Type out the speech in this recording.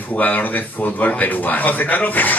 Jugador de fútbol peruano. José Carlos.